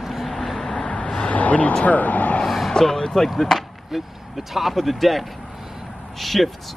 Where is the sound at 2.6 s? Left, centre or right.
Centre.